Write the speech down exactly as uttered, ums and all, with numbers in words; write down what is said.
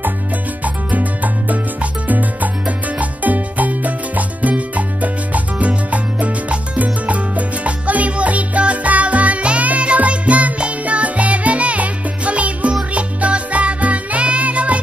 Con mi burrito sabanero voy camino de Belén. Con mi burrito sabanero voy.